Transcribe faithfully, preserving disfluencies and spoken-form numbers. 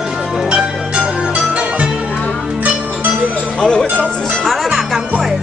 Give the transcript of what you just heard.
好了，会烧死。好了啦，赶快。